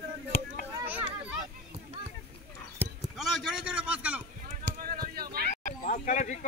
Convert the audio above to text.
চলো জোরে জোরে পাস খেলো, পাস খেলো ঠিক।